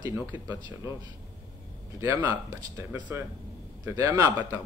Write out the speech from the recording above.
תינוקת בת 3, אתה יודע מה, בת 12? אתה יודע מה, בת